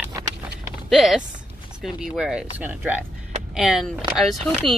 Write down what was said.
This is going to be where it's going to dry. And I was hoping